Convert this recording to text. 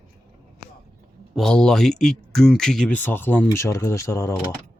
Vallahi ilk günkü gibi saklanmış arkadaşlar araba.